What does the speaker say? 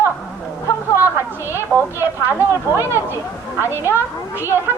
평소와 같이 먹이의 반응을 보이는지 아니면 귀에